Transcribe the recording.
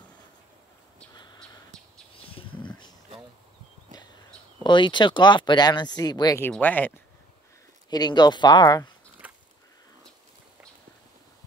Well, he took off, but I don't see where he went. He didn't go far.